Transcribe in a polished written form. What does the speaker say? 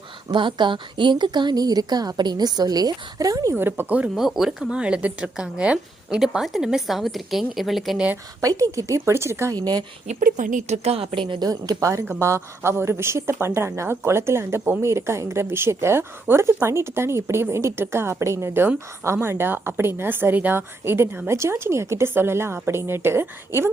வாக்கா எங்கக்கா நீ இருக்கா அப்படின்னு சொல்லி ராணி ஒரு பக்கம் ரொம்ப உருக்கமாக அழுதுட்டு இருக்காங்க. இதை பார்த்து நம்ம சாவித்திரிக்கேங்க, இவளுக்கு என்ன பைத்தியம் கிட்டே பிடிச்சிருக்கா என்ன, இப்படி பண்ணிட்டு இருக்கா அப்படின்னதும், இங்கே பாருங்கம்மா, அவ ஒரு விஷயத்த பண்றான்னா குளத்துல அந்த பொம்மை இருக்காங்கிற விஷயத்த உறுதி பண்ணிட்டு தானே இப்படி வேண்டிட்டு இருக்கா அப்படின்னதும், ஆமாண்டா அப்படின்னா சரிதான், இது நாம ஜார்ஜினியா கிட்ட சொல்லலாம் அப்படின்னுட்டு இவங்க.